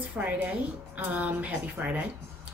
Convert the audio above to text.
Friday. Happy Friday.